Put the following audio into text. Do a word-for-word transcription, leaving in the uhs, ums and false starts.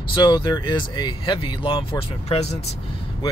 So there is a heavy law enforcement presence.